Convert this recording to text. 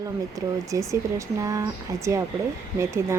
Hello મિત્રો, જય શ્રી કૃષ્ણ. આજે આપણે મેથી દાણા.